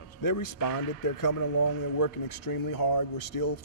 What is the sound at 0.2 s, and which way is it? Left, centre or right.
Speech, left.